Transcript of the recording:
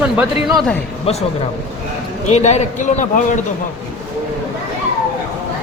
બત્રી નો થાય 200 ગ્રામ, એ ડાયરેક્ટ કિલોના ભાવે અડધો ભાવ.